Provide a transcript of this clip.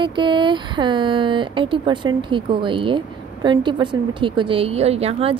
कि 80% ठीक हो गई है, 20% भी ठीक हो जाएगी। और यहाँ।